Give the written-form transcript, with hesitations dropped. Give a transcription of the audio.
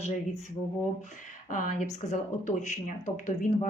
Від свого, я б сказала, оточення. Тобто він